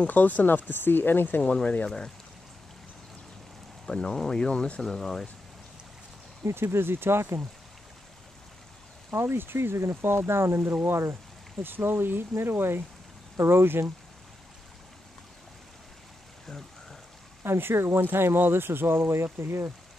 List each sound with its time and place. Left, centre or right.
0.0 s speech: left
1.5 s speech: left
3.8 s speech: centre
4.5 s speech: left
4.8 s speech: centre
6.4 s speech: right
9.1 s speech: right
10.7 s speech: right
17.4 s speech: right